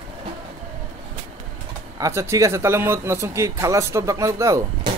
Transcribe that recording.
Acha, thik ase, tale mo na·songki kal·a stop dakna da·o.